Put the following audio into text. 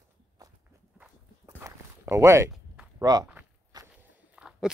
Away. Raw. Let's